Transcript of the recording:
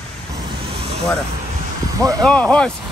Bora. Ó, Rossi.